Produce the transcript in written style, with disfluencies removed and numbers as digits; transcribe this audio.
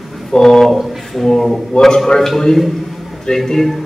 For was carefully treated.